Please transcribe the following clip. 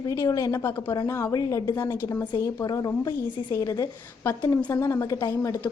வீடியோவில் என்ன பார்க்க போகிறோன்னா, அவல் லட்டு தான் இன்றைக்கி நம்ம செய்ய போகிறோம். ரொம்ப ஈஸி செய்கிறது. 10 நிமிஷம் தான் நமக்கு டைம் எடுத்து.